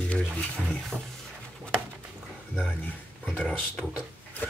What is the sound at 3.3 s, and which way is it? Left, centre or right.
Speech, left.